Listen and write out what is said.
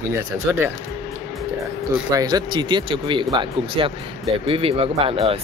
Của nhà sản xuất đấy ạ. Tôi quay rất chi tiết cho quý vị và các bạn cùng xem để quý vị và các bạn ở.